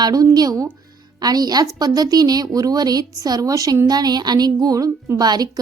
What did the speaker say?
काढून घेऊ आणि याच पद्धतीने उर्वरित सर्व शेंगदाणे आणि गूळ बारीक.